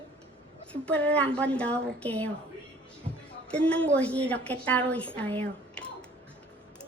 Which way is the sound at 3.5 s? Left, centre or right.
Centre.